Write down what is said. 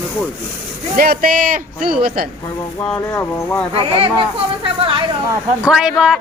แล้วแต่ซื้อว่าซั่น ข่อยบอกว่าแล้ว บอกว่าพากันมา แมคโครมันใส่บ่หลายดอก มาคัน ข่อยบอก